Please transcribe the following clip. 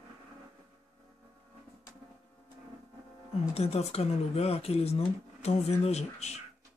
Vamos tentar ficar no lugar que eles não estão vendo a gente.